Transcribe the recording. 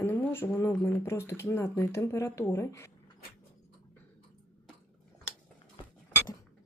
Не можу, воно в мене просто кімнатної температури.